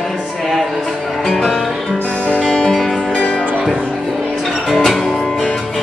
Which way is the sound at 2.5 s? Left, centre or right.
Left.